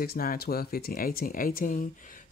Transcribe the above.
6, 9, 12, 15, 18, 18.